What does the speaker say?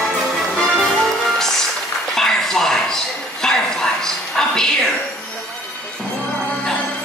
Psst, fireflies! Fireflies! Up here! No.